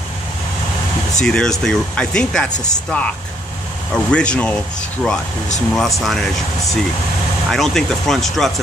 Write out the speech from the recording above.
You can see there's the, I think that's a stock original strut. There's some rust on it, as you can see. I don't think the front struts